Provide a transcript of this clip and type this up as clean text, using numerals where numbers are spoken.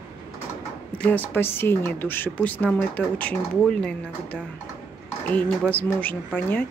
Для спасения души. Пусть нам это очень больно иногда и невозможно понять.